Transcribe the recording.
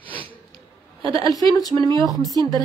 هذا 2850 درهم.